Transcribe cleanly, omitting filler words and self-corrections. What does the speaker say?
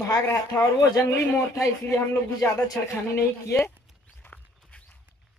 भाग रहा था और वो जंगली मोर था, इसलिए हम लोग भी ज़्यादा छेड़खानी नहीं किए।